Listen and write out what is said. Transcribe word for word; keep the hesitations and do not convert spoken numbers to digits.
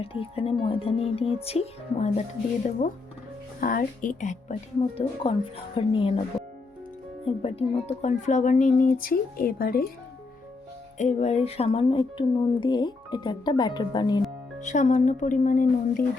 বাটি এখানে ময়দা নিয়ে নিয়েছি, ময়দাটা দিয়ে দেবো। আর এই এক বাটির মতো কর্নফ্লাওয়ার নিয়ে নেবো। এক বাটির মতো কর্নফ্লাওয়ার নিয়ে নিয়েছি। এবারে এবারে সামান্য একটু নুন দিয়ে এটা একটা ব্যাটার বানিয়ে, সামান্য পরিমাণে নুন দিয়ে।